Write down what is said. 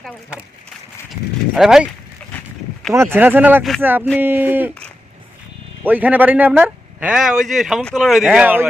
আরে ভাই, তোমার চেনা চেনা লাগতেছে, আপনি ওইখানে বাড়ি না আপনার? হ্যাঁ, ওই যে শামুকতলার ওইদিকে। হ্যাঁ, আমার।